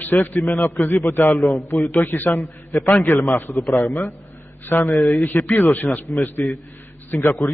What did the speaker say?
Ψεύτη, με ένα οποιοδήποτε άλλο που το έχει σαν επάγγελμα αυτό το πράγμα, σαν είχε επίδοση, ας πούμε, στην κακουργία.